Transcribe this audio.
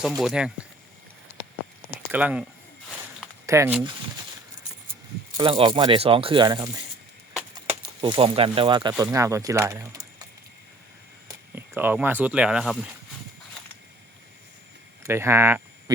สมบูรณ์แห้ง กำลัง แท่ง กำลังออกมาได้สองเครือนะครับ ปลูกพร้อมกันแต่ว่ากับต้นงามต้นกีฬานะครับ นี่ก็ออกมาสุดแล้วนะครับ ได้หา